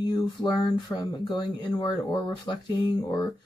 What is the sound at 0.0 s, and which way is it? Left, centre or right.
Speech, centre.